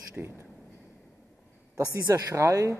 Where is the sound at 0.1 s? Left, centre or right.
Right.